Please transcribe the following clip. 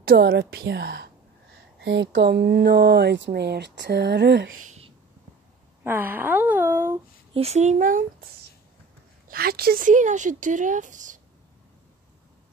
Dorpje. En ik kom nooit meer terug. Maar hallo, is er iemand? Laat je zien als je durft.